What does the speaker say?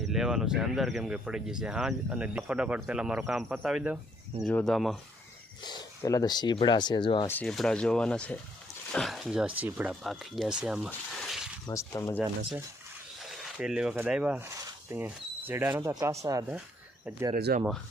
લેવાનું છે અંદર, કેમ કે પડી ગઈ છે હાંજ. અને ફટાફટ પહેલાં મારું કામ પતાવી દઉં. જો તો આમાં પહેલાં તો સીભડા છે, જો આ સીભડા જોવાના છે. જો આ સીભડા પાકી ગયા છે, આમાં મસ્ત મજાના છે. પહેલી વખત આવ્યા ત્યાં જડા નહોતા, કાસા હતા. અત્યારે જો આમાં.